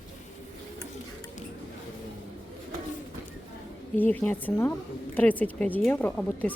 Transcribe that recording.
Їхня ціна 35 євро або.